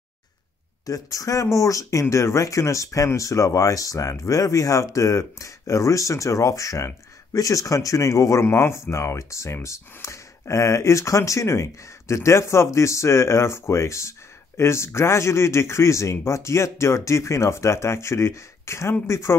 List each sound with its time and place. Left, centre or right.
0.8 s speech: left
8.5 s speech: left